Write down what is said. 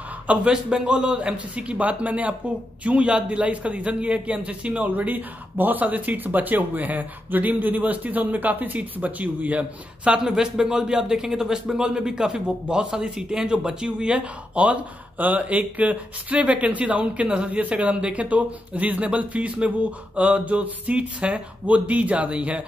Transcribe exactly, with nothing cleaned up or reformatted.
अब वेस्ट बंगाल और एमसीसी की बात मैंने आपको क्यों याद दिलाई, इसका रीजन ये है कि एमसीसी में ऑलरेडी बहुत सारे सीट्स बचे हुए हैं, जो डीम्ड यूनिवर्सिटीज है उनमें काफी सीट्स बची हुई है। साथ में वेस्ट बंगाल भी आप देखेंगे तो वेस्ट बंगाल में भी काफी बहुत सारी सीटें हैं जो बची हुई है और एक stray vacancy round के नजरिए से अगर हम देखें तो रीजनेबल फीस में वो जो सीट्स हैं वो दी जा रही हैं।